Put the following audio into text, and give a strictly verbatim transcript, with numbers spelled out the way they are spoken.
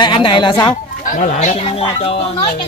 Anh này là sao? Nó lại đó.